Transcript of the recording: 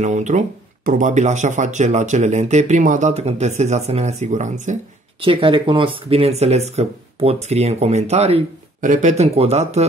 Înăuntru. Probabil așa face la acele lente. E prima dată când testez asemenea siguranțe. Cei care cunosc, bineînțeles că pot scrie în comentarii. Repet încă o dată,